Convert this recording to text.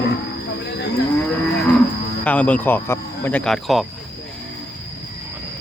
พามาเบิ่งคอกครับ บรรยากาศคอก